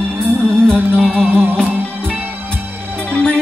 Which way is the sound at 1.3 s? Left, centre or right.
Right.